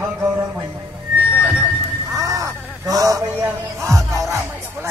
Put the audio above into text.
गौरा मैया, गौरा मैया। हाँ, गौरा मैया।